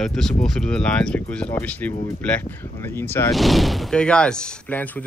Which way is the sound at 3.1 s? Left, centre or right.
Centre.